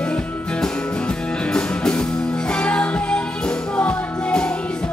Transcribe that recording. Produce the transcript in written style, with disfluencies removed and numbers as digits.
How many more days?